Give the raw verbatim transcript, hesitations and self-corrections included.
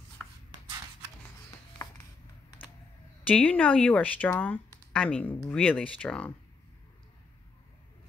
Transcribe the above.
Do you know you are strong? I mean really strong.